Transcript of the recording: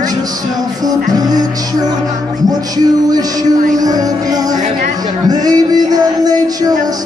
Yourself a picture of what you wish you looked like. Maybe then they just.